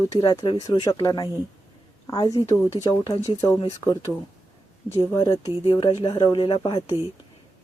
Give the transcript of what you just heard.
ती रात्र विसरू शकला नाही. आजही तो तिच्या ओठांची चव मिस करतो. जेव्हा रती देवराजला हरवलेला पाहते.